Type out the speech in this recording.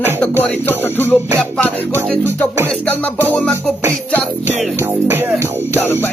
नाटक गरी चल्छ ठुलो व्यापार, कसले सुन्छ बुढेसकालमा बाउआमाको विचार।